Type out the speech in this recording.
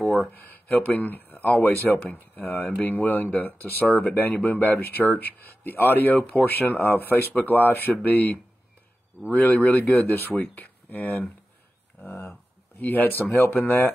For helping, always helping, and being willing to serve at Daniel Boone Baptist Church. The audio portion of Facebook Live should be really, really good this week. And he had some help in that.